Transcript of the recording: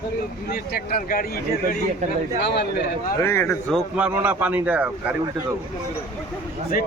Tractor গাড়ি, ইটের গাড়ি না মারলে। এই এটা জোক মারবো না, পানিটা গাড়ি উল্টে যাবো।